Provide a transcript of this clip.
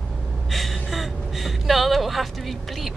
No, that will have to be bleeped.